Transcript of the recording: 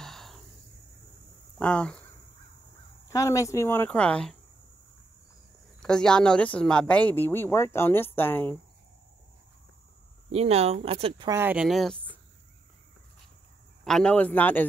Kind of makes me want to cry. Because y'all know this is my baby. We worked on this thing. You know, I took pride in this. I know it's not as